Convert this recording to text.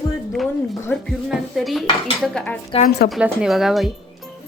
पुरे दोन घर फिरून आलं तरी इथं काम संपलंच नाही बघा बाई.